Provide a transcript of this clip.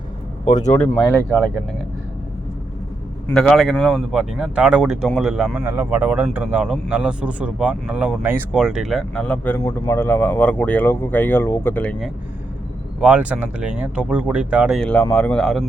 ஒரு ஜோடி மயிலை காளைக்கன்றுங்க. இந்த காளைக்கன்றுலாம் வந்து பார்த்திங்கன்னா தாடைக்குடி தொங்கல் இல்லாமல் நல்லா வடவடன்னு இருந்தாலும் நல்லா சுறுசுறுப்பாக நல்லா ஒரு நைஸ் குவாலிட்டியில் நல்லா பெருங்கூட்டு மாடலாக வரக்கூடிய அளவுக்கு கைகால் ஊக்கத்துலேங்க, வால் சன்னத்துலேங்க, தொப்புள் கொடி தாடை இல்லாமல்.